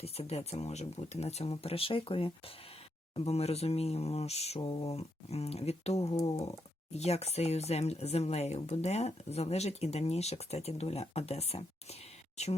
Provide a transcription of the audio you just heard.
Де це може бути на цьому перешийкові? Бо ми розуміємо, що від того, як з цією землею буде, залежить і дальніша, кстати, доля Одеси. Чому?